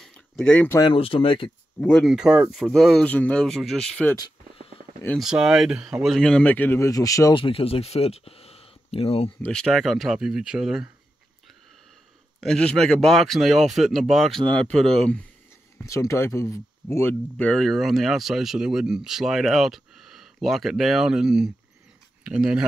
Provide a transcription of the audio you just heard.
The game plan was to make a wooden cart for those, and those would just fit inside. I wasn't going to make individual shelves because they fit, you know, they stack on top of each other. And just make a box, and they all fit in the box, and then I put some type of wood barrier on the outside so they wouldn't slide out, lock it down, and then